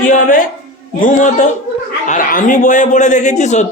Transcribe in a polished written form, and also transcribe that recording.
কি হবে? ঘুম হতো। আর আমি বইয়ে পড়ে দেখেছি।